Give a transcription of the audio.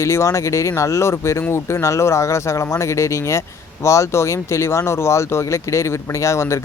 தெளிவான கிடேரி, நல்ல ஒரு பெருங்கூட்டு, நல்ல ஒரு அகல சகலமான கிடேரிங்க. வால் தொகையும் தெளிவான ஒரு வால் தொகையில் கிடேரி விற்பனைக்காக வந்திருக்கு.